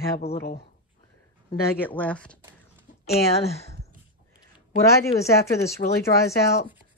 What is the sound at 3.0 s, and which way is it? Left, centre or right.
Speech, left.